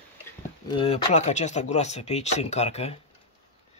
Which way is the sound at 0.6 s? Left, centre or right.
Centre.